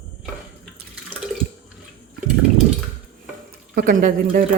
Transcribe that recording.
ഇപ്പോൾ കണ്ടതിന്റെ ഒരു